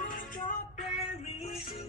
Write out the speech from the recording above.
Strawberry.